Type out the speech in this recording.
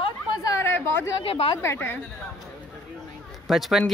बहुत मजा आ रहा है, बहुत दिनों के बाद बैठे हैं। बचपन की।